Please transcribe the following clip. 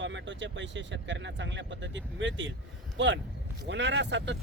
टोमॅटोचे पैसे शेतकऱ्यांना चांगल्या पद्धतीत मिळतील. पण होणारा सातत्य.